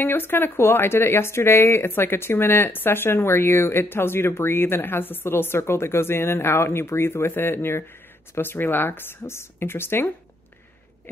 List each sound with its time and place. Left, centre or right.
0.0 s speech: left